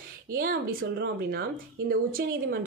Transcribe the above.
ஏன் அப்படி சொல்கிறோம் அப்படின்னா, இந்த உச்சநீதிமன்றம்.